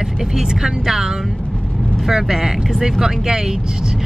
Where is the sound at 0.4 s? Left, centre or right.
Centre.